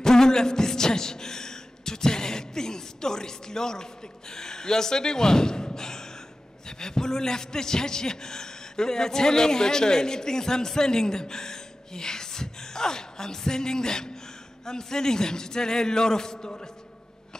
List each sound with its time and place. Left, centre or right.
0.0 s a man's voice: centre